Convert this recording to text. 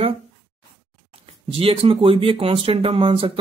Gx में कोई भी एक कांस्टेंट टर्म मान सकता।